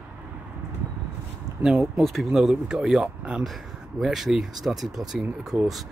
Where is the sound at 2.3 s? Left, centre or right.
Centre.